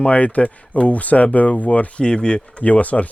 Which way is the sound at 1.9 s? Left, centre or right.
Left.